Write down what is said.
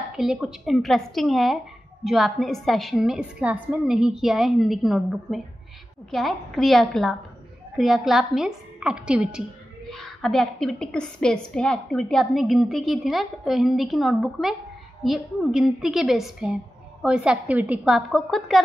आपके लिए कुछ इंटरेस्टिंग है जो आपने इस सेशन में, इस क्लास में नहीं किया है हिंदी की नोटबुक में। वो क्या है? क्रियाकलाप। क्रियाकलाप मीन्स एक्टिविटी। अब एक्टिविटी किस बेस पे है? एक्टिविटी आपने गिनती की थी ना हिंदी की नोटबुक में, ये गिनती के बेस पे है और इस एक्टिविटी को आपको खुद करना।